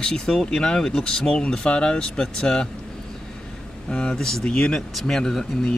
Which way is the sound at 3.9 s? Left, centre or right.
Centre.